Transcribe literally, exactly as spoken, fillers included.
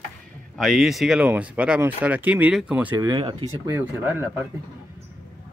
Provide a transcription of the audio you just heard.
Ahí sígalo para mostrar aquí, mire cómo se ve, aquí se puede observar en la parte.